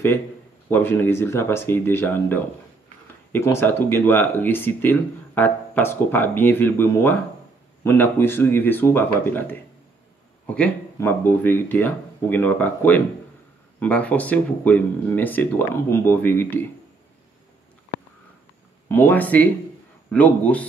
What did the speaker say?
Fè, w ap jwenn rezilta paske li deja anndan w. E konsa tou gen dwa resite l a paske w pa byen vilbre mo a, moun nan kouri sou rive sou ou pa frape l atè. Ok, m ap ba w verite a, ou gen dwa pa kwè m. M pa fòse w pou kwè m, men se dwa m pou m ba w verite. Mo a se logos.